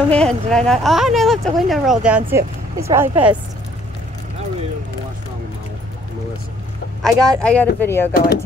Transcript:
Oh man, did I not? Oh, and I left the window rolled down too. He's probably pissed. I really don't know what's wrong with my Melissa. I got a video going.